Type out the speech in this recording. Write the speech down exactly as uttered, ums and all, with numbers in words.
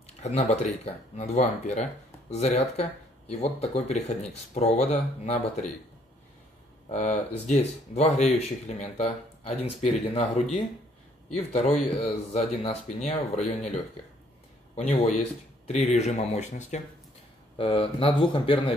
Одна батарейка на два ампера, зарядка и вот такой переходник с провода на батарейку. Здесь два греющих элемента, один спереди на груди и второй сзади на спине в районе легких. У него есть три режима мощности. На двухамперной.